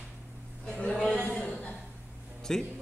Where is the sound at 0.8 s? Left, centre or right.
Centre.